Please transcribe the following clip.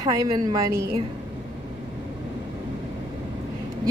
Time and money.